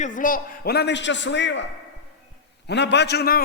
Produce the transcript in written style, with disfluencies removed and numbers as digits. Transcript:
Зло, вона нещаслива. Вона бачить, вона.